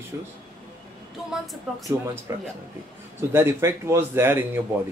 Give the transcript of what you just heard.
Issues? 2 months approximately. 2 months approximately. Yeah. So that effect was there in your body.